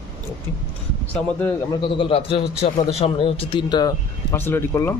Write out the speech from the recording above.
ওকে, so আমরা গতকাল রাত্রে হচ্ছে আপনাদের সামনে হচ্ছে তিনটা পার্সেল রেডি করলাম।